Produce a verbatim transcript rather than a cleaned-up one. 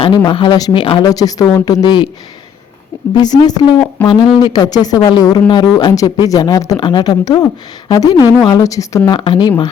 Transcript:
అని మహాలక్ష్మి ఆలోచిస్తూ ఉంటుంది. బిజినెస్లో మనల్ని టచ్ చేసే వాళ్ళు ఎవరున్నారు అని చెప్పి జనార్దన్ అనటంతో, అది నేను ఆలోచిస్తున్నా అని.